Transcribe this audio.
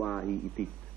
היא איטית.